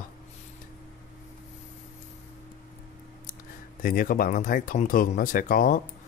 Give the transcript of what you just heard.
Thì như các bạn đang thấy, thông thường nó sẽ có.